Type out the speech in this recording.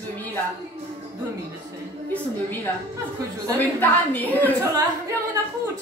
2000. 2000, sì. Io sono 2000. Porco giù, Ho 20 anni. Cucciola, abbiamo una cucciola.